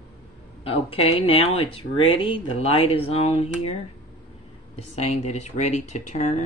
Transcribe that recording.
Okay, now it's ready. The light is on here. It's saying that it's ready to turn.